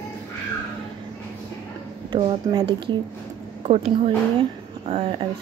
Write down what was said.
तो अब मैदे की कोटिंग हो रही है और अब।